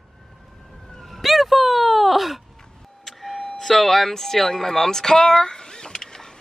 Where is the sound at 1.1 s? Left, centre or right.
Centre.